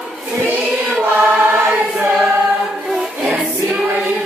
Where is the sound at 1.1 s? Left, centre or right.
Right.